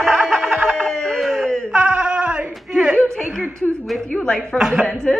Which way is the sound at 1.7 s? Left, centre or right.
Centre.